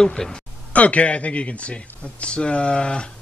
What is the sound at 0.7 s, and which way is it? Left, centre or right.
Speech, left.